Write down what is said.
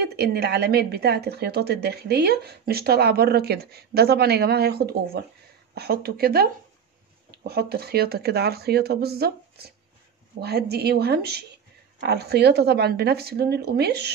ان العلامات بتاعه الخياطات الداخلية مش طالعه بره كده. ده طبعا يا جماعة هياخد over. احطه كده واحط الخياطة كده على الخياطة بالظبط، وهدي إيه وهمشي على الخياطة طبعا بنفس لون القماش.